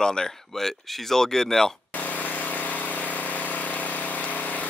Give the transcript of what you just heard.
On there, but she's all good now.